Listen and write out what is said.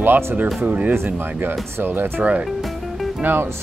Lots of their food is in my gut, so that's right. Now,